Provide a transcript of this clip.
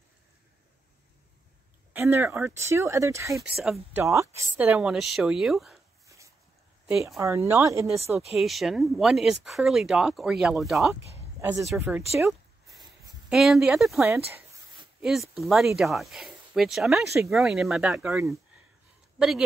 And there are two other types of docks that I want to show you. They are not in this location. One is curly dock or yellow dock, as it's referred to. And the other plant is bloody dock, which I'm actually growing in my back garden. But again,